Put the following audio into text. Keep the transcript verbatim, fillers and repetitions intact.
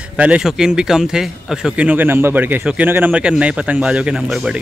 पहले शौकीन भी कम थे, अब शौकीनों के नंबर बढ़ गए। शौकीनों के नंबर क्या, नए पतंगबाजों के नंबर बढ़ गए।